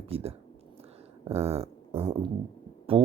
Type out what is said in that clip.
Липида. По